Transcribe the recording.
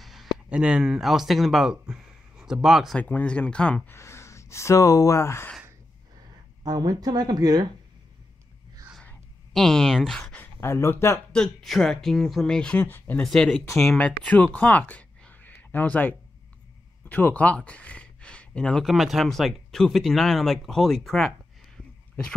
And then I was thinking about the box, like when it's gonna come. So I went to my computer and I looked up the tracking information, and it said it came at 2 o'clock. And I was like, 2 o'clock? And I look at my time, it's like 2:59. I'm like, holy crap. It's